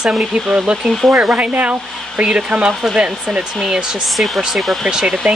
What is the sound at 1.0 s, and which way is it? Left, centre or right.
Speech, right.